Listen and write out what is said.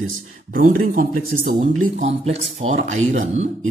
This brown ring complex is the only complex for iron.